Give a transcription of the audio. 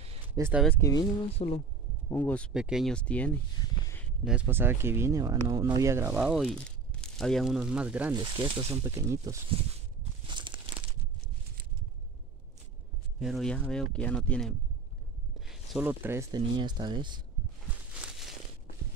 Esta vez que vine, ¿va? Solo hongos pequeños tiene. La vez pasada que vine, ¿va? No había grabado y había unos más grandes, que estos son pequeñitos. Pero ya veo que ya no tiene. Solo tres tenía esta vez.